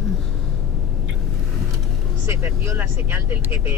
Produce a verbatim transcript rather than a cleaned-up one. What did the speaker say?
Se perdió la señal del G P.